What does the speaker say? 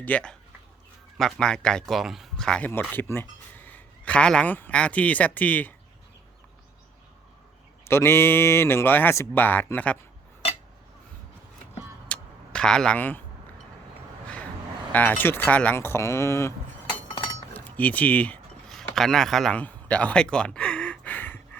แยะ มากมายก่ายกองขายให้หมดคลิปนี้ ขาหลัง RT ZT ตัวนี้150 บาทนะครับ ขาหลัง ชุดขาหลังของ ET ขาหน้าขาหลัง เดี๋ยวเอาไว้ก่อน